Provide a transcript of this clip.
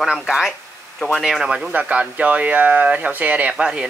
Có 5 cái. Chung anh em nào mà chúng ta cần chơi theo xe đẹp á, thì.